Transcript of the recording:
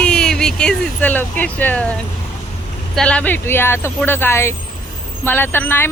VKCचं location. चला भेटूया आता पुढं काय मला तर नाही.